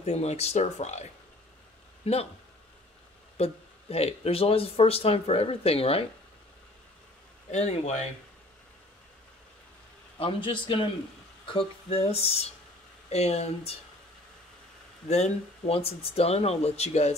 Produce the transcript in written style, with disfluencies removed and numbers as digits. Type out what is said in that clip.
Like stir fry. No. But hey, there's always a first time for everything, right? Anyway, I'm just gonna cook this, and then once it's done, I'll let you guys